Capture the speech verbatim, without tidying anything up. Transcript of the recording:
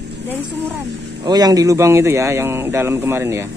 Dari sumuran. Oh, yang di lubang itu ya, yang dalam kemarin ya.